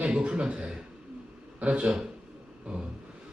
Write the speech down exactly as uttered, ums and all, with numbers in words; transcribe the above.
그냥 이거 풀면 돼. 알았죠? 어.